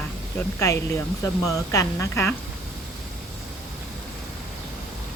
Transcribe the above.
จนไก่เหลืองเสมอกันนะคะ